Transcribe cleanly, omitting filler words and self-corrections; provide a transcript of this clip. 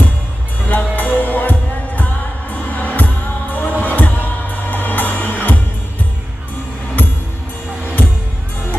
ละควรฉันกับเขาที่นั่ง